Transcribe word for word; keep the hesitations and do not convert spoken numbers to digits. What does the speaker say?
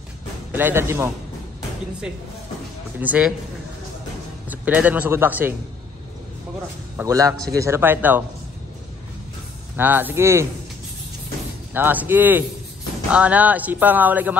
Pila edad di mo? fifteen. fifteen? Pila edad mo sugod boxing? Bagura. Magulak. Sige, sa fight daw. Na, sige. Na, sige. Ah, na, sipa nga wala gamay.